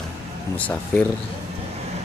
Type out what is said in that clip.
Musafir.